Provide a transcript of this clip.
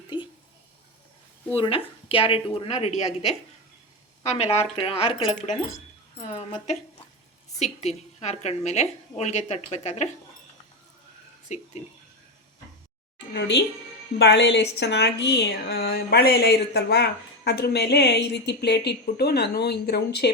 ರೀತಿ ಹೂರಣ, ಕ್ಯಾರೆಟ್ ಹೂರಣ ರೆಡಿಯಾಗಿದೆ. ಆಮೇಲೆ ಆರ್ಕೊಳಕ್ಕೆ ಬಿಡೋಣ. ಮತ್ತು ಸಿಗ್ತೀನಿ. ಆರ್ಕೊಂಡ್ಮೇಲೆ ಹೋಳ್ಗೆ ತಟ್ಟಬೇಕಾದ್ರೆ ಸಿಗ್ತೀನಿ. ನೋಡಿ, ಬಾಳೆ ಎಲೆ ಎಷ್ಟು ಚೆನ್ನಾಗಿ, ಬಾಳೆ ಎಲೆ ಇರುತ್ತಲ್ವಾ, ಅದ್ರ ಮೇಲೆ ಈ ರೀತಿ ಪ್ಲೇಟ್ ಇಟ್ಬಿಟ್ಟು ನಾನು ಹಿಂಗೆ ರೌಂಡ್ ಶೇಪ್.